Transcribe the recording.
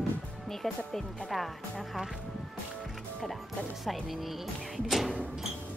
นี่ก็จะเป็นกระดาษนะคะ กระดาษก็จะใส่ในนี้ให้ดู